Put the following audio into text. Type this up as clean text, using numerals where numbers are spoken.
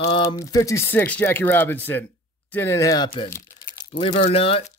56, Jackie Robinson. Didn't happen. Believe it or not,